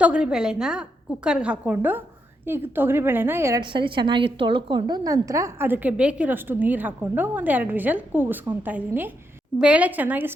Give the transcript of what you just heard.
ತೊಗರಿಬೇಳೆನ ಕುಕ್ಕರ್ಗೆ ಹಾಕ್ಕೊಂಡು, ಈಗ ತೊಗರಿಬೇಳೆನ ಎರಡು ಸರಿ ಚೆನ್ನಾಗಿ ತೊಳ್ಕೊಂಡು ನಂತರ ಅದಕ್ಕೆ ಬೇಕಿರೋಷ್ಟು ನೀರು ಹಾಕ್ಕೊಂಡು ಒಂದು 2 ವಿಷಲ್ ಕೂಗಿಸ್ಕೊತಾ ಇದ್ದೀನಿ. ಬೇಳೆ ಚೆನ್ನಾಗಿ.